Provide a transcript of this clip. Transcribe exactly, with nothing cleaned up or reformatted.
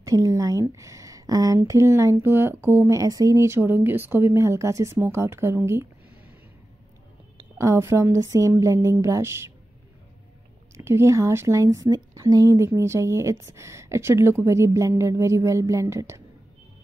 Thin line and thin line को, को मैं ऐसे ही नहीं छोड़ूंगी, उसको भी मैं हल्का से स्मोक आउट करूँगी from the same blending brush, क्योंकि हार्श लाइंस नहीं दिखनी चाहिए। It's it should look very blended, very well blended.